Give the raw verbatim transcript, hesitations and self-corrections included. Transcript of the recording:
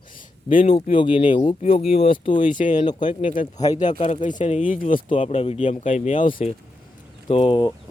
બિન ઉપયોગી નહીં, ઉપયોગી વસ્તુ હોય છે, એનો કંઈક ને કંઈક ફાયદાકારક હશે ને એ જ વસ્તુ આપણા વિડીયામાં કાંઈ આવશે. તો.